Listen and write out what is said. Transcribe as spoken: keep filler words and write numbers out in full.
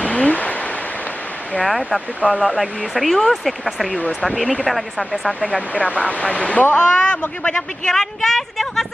Ya, tapi kalau lagi serius ya kita serius. Tapi ini kita lagi santai-santai, nggak mikir apa-apa. Jadi bohong, mungkin banyak pikiran guys. Jadi aku kasih.